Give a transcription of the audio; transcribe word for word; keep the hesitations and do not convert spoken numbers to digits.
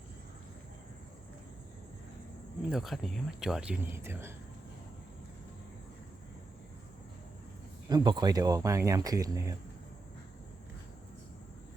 รถคันนี้ก็มาจอดอยู่นี่แต่ว่า บ่ค่อยได้ออกมายามคืนเลยครับ